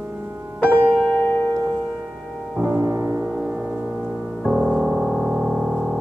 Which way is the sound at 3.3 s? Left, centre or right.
Centre.